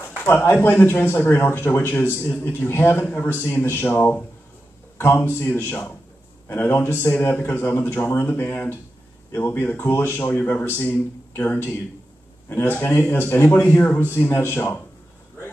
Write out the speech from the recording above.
But I play in the Trans-Siberian Orchestra, which is, if you haven't ever seen the show, come see the show. And I don't just say that because I'm the drummer in the band. It will be the coolest show you've ever seen, guaranteed. And ask anybody here who's seen that show.